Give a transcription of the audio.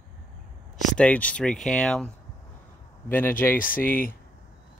Stage 3 cam, vintage AC.